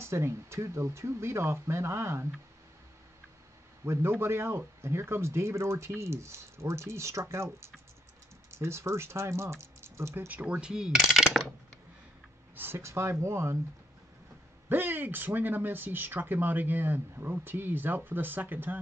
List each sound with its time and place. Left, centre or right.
0.0 s speech: right
3.8 s speech: right
10.2 s speech: centre
12.5 s speech: right
14.7 s speech: right